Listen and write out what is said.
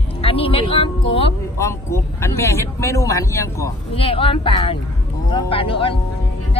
อันนี้แม่นอ่อมกบ อ่อมกบ อันแม่เฮ็ดเมนูมาหันเอียงก่อ นี่ไงอ่อมปลา โอ้ อ่อมปลาเนื้ออ่อน แต